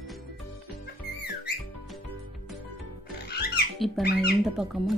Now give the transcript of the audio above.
இப்போ நான் இந்த பக்கமும்